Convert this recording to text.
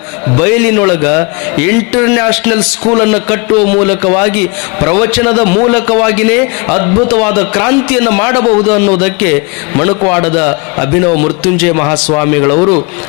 ಬಯಲಿನೊಳಗ international ಸ್ಕೂಲನ್ನು ಕಟ್ಟುವ ಮೂಲಕವಾಗಿ, ಪ್ರವಚನದ ಮೂಲಕವಾಗಿಯೇ ಅದ್ಭುತವಾದ ಕ್ರಾಂತಿಯನ್ನು ಮಾಡಬಹುದು ಅನ್ನೋದಕ್ಕೆ ಮಣಕವಾಡದ ಅಭಿನವ ಮೃತ್ಯುಂಜಯ ಮಹಾಸ್ವಾಮಿಗಳವರು.